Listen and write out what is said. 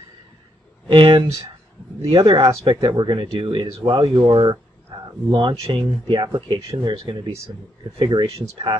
And the other aspect that we're going to do is while you're launching the application, there's going to be some configurations